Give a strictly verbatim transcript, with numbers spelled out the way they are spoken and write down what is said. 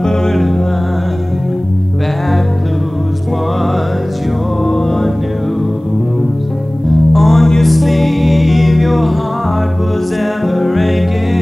Burden, bad blues was your news. On your sleeve, your heart was ever aching.